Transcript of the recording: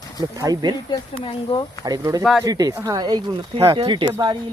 এগুলো থাই bell. Three test mango. আর এগুলো রয়েছে থ্রি টেস্ট। হ্যাঁ, এইগুলো থ্রি টেস্ট। বাড়ি।